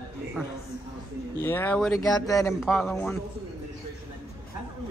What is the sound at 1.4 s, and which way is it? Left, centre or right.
Speech, centre.